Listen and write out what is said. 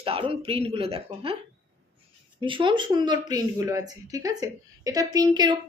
দারুণ প্রিন্টগুলো দেখো, হ্যাঁ, ভীষণ সুন্দর প্রিন্টগুলো আছে, ঠিক আছে? এটা পিঙ্কের।